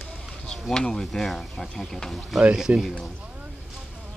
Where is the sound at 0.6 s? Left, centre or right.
Centre.